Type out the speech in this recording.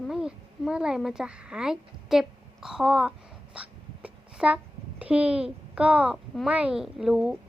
เมื่อไหร่มันจะหายเจ็บคอ สักทีก็ไม่รู้